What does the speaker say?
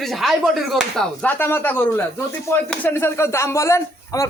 High বডির গরু, তাও জাতা মাতা গরু। যদি 35-এর নিচে কেউ দাম বলেন আমার।